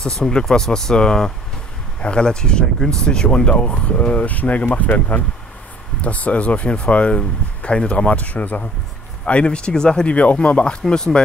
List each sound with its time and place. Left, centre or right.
0.0 s speech: centre
10.0 s speech: left